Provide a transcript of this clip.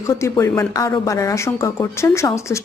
ক্ষতির পরিমাণ আরও বাড়ার আশঙ্কা করছেন সংশ্লিষ্ট।